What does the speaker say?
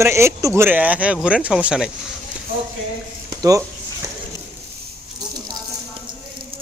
একটু ঘুরে একা একা ঘুরেন, সমস্যা নাই। তো।